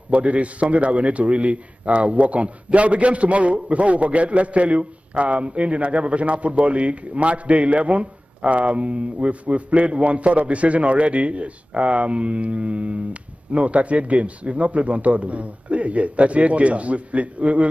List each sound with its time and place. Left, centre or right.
0.1 s a man's voice: right